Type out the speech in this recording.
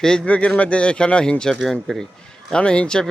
ফেসবুকের মধ্যে এখানেও হিংসা পিয়ন করি। এখন হিংসা।